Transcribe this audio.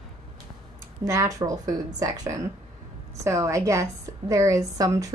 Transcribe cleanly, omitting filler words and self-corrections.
Natural food section. So I guess there is some truth.